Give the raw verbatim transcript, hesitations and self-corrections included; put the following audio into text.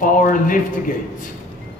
Power lift gate.